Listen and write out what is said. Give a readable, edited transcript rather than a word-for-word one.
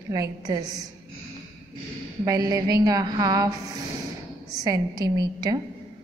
like this by leaving a half centimeter.